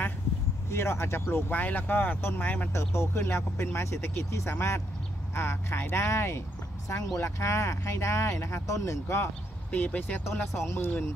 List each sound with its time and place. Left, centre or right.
0.7 s speech: left; by 2.7 s centre
2.7 s speech: left
9.7 s speech: left
10.2 s speech: left